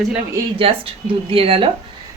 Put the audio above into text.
ছিলাম, এই জাস্ট দুধ দিয়ে গেল।